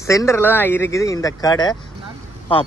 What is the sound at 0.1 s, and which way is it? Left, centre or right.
A man's voice, centre.